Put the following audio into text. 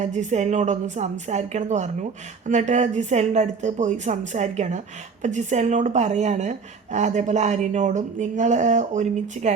ജിസേലിനോടൊന്ന് സംസാരിക്കണം എന്ന് പറഞ്ഞു. എന്നിട്ട് ജിസേലിന്റെ അടുത്ത് പോയി സംസാരിക്കുകയാണ്. അപ്പോൾ ജിസേലിനോട് പറയാണ്, അതേപോലെ ആര്യനോടും, നിങ്ങൾ ഒരുമിച്ച്.